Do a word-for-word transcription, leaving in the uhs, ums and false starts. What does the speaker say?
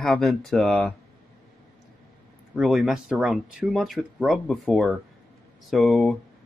Haven't uh, really messed around too much with Grub before, so.